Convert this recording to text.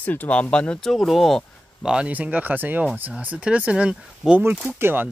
좀 안 받는 쪽으로 많이 생각하세요. 자, 스트레스는 몸을 굳게 만듭니다.